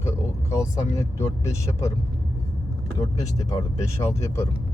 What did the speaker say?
Kalsam yine 4-5 yaparım. 4-5 değil pardon, 5-6 yaparım.